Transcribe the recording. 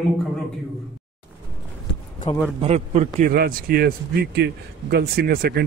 प्रमुख खबरों की ओर। खबर भरतपुर के राजकीय SBK girls senior secondary.